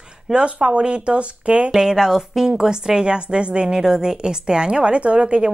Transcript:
Los favoritos que le he dado 5 estrellas desde enero de este año, ¿vale? Todo lo que llevo.